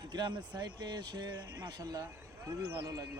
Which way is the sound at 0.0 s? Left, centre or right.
Right.